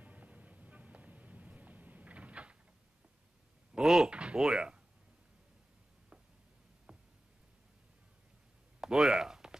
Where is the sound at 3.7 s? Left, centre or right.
Centre.